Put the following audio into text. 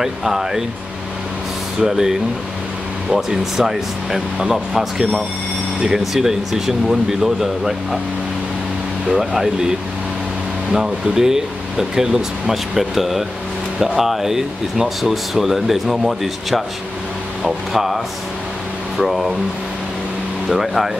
Right eye swelling was incised and a lot of pus came out. You can see the incision wound below the right eyelid. Now today the cat looks much better. The eye is not so swollen. There's no more discharge of pus from the right eye.